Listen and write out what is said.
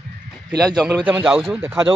ଫିଲହାଲ ଜଙ୍ଗଲ ଭିତରେ ଆମେ ଯାଉଛୁ, ଦେଖାଯାଉ।